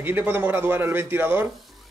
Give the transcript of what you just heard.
Aquí le podemos graduar el ventilador.